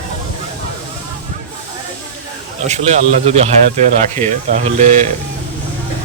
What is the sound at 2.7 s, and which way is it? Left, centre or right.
Speech, right.